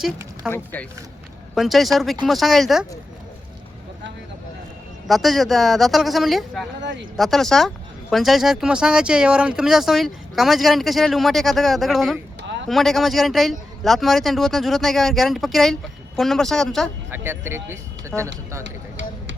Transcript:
45. 45,000 रुपये किंमत सांगायला. तर दाताला कसं म्हणले? दाताला सहा. 45,000 किंमत सांगायची आहे, व्यवहारामध्ये कमी जास्त होईल. कामाची गॅरंटी कशी राहील? उमाटे का दगड म्हणून उमाटे कामाची गॅरंटी राहील. लात मारत नाही, डुवत नाही, झुरत नाही, गॅरंटी पक्की राहील. फोन नंबर सांगा तुमचा. 7821975743.